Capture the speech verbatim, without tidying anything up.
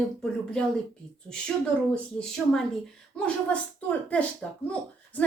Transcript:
Полюбляли піцу, що дорослі, що малі. Може, у вас то, теж так. Ну, знаєте,